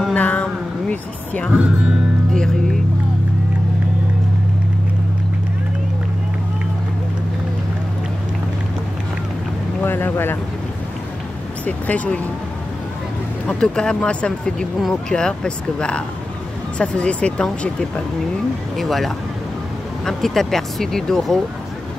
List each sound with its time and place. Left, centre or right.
0.1 s a sound: left
1.5 s speech: centre
2.3 s speech: centre
9.8 s vehicle: left
11.6 s speech: left
13.5 s speech: centre
18.8 s speech: centre